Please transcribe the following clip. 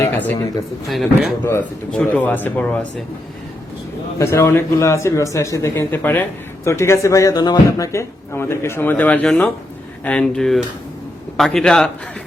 আছে কিন্তু, তাই না ভাইয়া? ছোট আছে, একটু বড়। ছোট আছে, বড় আছে, তাছাড়া অনেকগুলো আছে, ব্যবসায় এসে দেখে নিতে পারে। তো ঠিক আছে ভাইয়া, ধন্যবাদ আপনাকে আমাদেরকে সময় দেওয়ার জন্য। অ্যান্ড পাখিটা।